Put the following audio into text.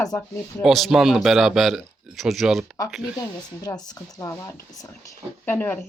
Biraz akli problemi Osmanlı var beraber sanki. Çocuğu alıp Akli dengesinin biraz sıkıntılar var gibi sanki. Ben öyle.